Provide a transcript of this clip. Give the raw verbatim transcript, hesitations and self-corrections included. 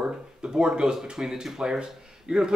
The board goes between the two players. You're gonna put